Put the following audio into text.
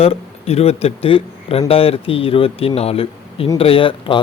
28, 2024 இன்றைய.